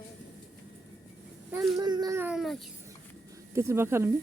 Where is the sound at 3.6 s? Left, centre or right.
Centre.